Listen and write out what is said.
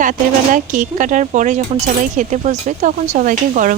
রাতের বেলা কেক কাটার পরে যখন সবাই খেতে বসবে তখন সবাইকে গরম।